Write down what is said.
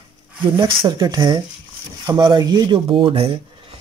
जो next circuit है हमारा, ये जो बोर्ड है।